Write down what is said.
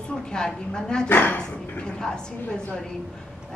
قصور کردیم و نتونستیم که تأثیر بذاریم.